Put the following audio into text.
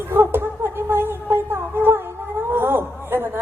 ขอพักก่อนได้ไหมหญิงไปต่อไม่ไหวแล้ว อ้าวแม่พนา